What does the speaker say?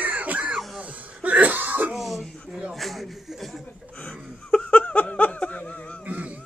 I'm not scared again.